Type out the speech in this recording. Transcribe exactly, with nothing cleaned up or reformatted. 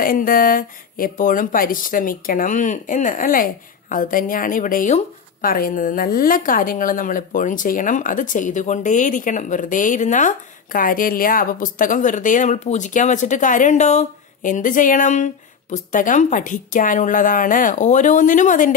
എന്ത്? എപ്പോഴും പരിശ്രമിക്കണം എന്ന് അല്ലേ? അത് തന്നെയാണ് ഇവിടെയും പറയുന്നത്. നല്ല കാര്യങ്ങൾ നമ്മൾ എപ്പോഴും ചെയ്യണം, അത് ചെയ്തുകൊണ്ടേയിരിക്കണം. വെറുതെ ഇരുന്നാ കാര്യമില്ല. അപ്പൊ പുസ്തകം വെറുതെ നമ്മൾ പൂജിക്കാൻ വെച്ചിട്ട് കാര്യമുണ്ടോ? എന്ത് ചെയ്യണം? പുസ്തകം പഠിക്കാനുള്ളതാണ്. ഓരോന്നിനും അതിന്റെ.